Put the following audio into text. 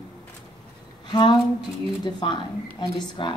How do you define and describe